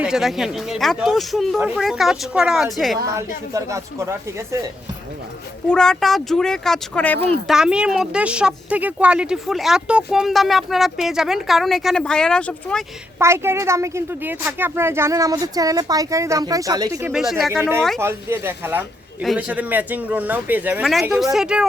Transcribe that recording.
এই যে দেখেন, এত সুন্দর করে কাজ করা আছে, মাল্টি সুতার কাজ করা, ঠিক আছে? পুরাটা জুড়ে কাজ করা এবং দামের মধ্যে সব থেকে কোয়ালিটিফুল। এত কম দামে আপনারা পেয়ে যাবেন, কারণ এখানে ভাইয়ারা সবসময় পাইকারি দামে কিন্তু দিয়ে থাকে। আপনারা জানেন আমাদের চ্যানেলে পাইকারি দামটাই সব থেকে বেশি দেখানো হয়। ফলস দিয়ে দেখালাম, এগুলোর সাথে ম্যাচিং রোড়নাও পেয়ে যাবেন, মানে একদম সেটের।